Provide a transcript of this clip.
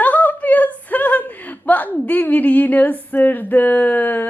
Ne yapıyorsun? Bak Demir yine ısırdı.